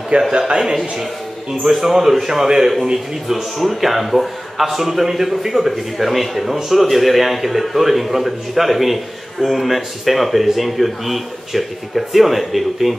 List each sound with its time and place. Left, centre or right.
0.1 s a man's voice: right
1.5 s a man's voice: centre
3.5 s a man's voice: centre
5.7 s a man's voice: centre